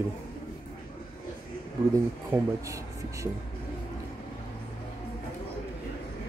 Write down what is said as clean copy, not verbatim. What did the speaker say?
Golden Combat Fiction.